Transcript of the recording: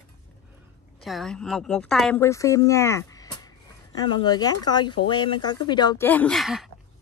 Trời ơi, một tay em quay phim nha. Mọi người gắng coi phụ em coi cái video cho em nha.